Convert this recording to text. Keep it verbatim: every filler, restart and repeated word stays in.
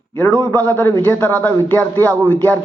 ಎರಡೂ ವಿಭಾಗದಲ್ಲಿ ವಿಜೇತರಾದ ವಿದ್ಯಾರ್ಥಿ ಹಾಗೂ ವಿದ್ಯಾರ್ಥಿ.